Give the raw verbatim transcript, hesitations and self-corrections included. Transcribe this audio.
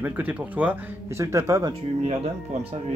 Mets de côté pour toi. Et ceux que t'as pas, bah, tu me les redonnes pour comme ça, je vais